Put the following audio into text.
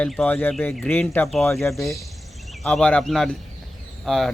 পাওয়া যাবে, গ্রিনটা পাওয়া যাবে, আবার আপনার।